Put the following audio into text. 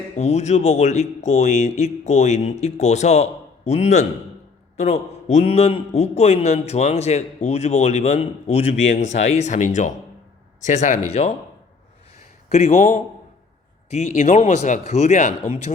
우주복을 입고서 웃는 또는 웃고 있는 주황색 우주복을 입은 우주비행사의 3인조. 세 사람이죠. 그리고 the enormous가 거대한, 엄청.